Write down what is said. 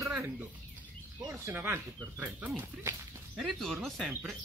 Correndo, corso in avanti per 30 metri e ritorno sempre.